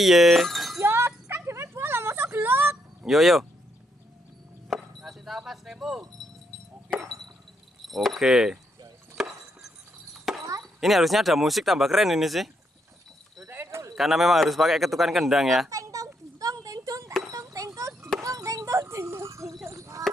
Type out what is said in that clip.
Piye? Ya kan dhewe bola mosok gelut. Yo yo. Kasih tahu Mas Remo. Oke. Oke. Ini harusnya ada musik tambah keren ini sih. Karena memang harus pakai ketukan kendang ya. Teng tong tong teng tong tong teng tong tong teng tong teng tong.